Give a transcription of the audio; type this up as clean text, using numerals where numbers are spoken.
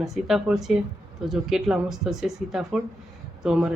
સીતાફળ છે. તો જો કેટલા મસ્ત છે સીતાફળ. તો અમારે.